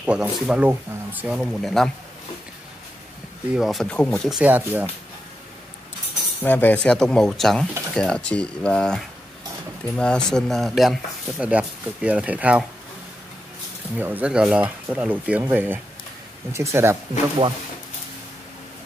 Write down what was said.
Của dòng Shimano, Shimano 105. Đi vào phần khung của chiếc xe thì em về xe tông màu trắng, kẻ chỉ và thêm sơn đen, rất là đẹp, cực kỳ là thể thao. Thương hiệu ZGL rất là nổi tiếng về những chiếc xe đạp khung carbon.